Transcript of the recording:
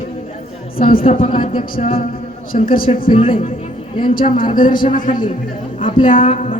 संस्थापक अध्यक्ष शंकरशेठ पिंगळे यांच्या मार्गदर्शनाखाली आपल्या.